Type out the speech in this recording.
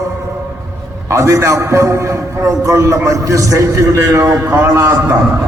അതിനപ്പുറവും ഇപ്പുറമൊക്കെയുള്ള മറ്റ് സ്റ്റേറ്റുകളിലോ കാണാത്ത.